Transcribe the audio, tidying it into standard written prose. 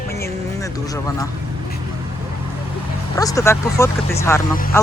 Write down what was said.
Мені не дуже вона. Просто так пофоткатись гарно.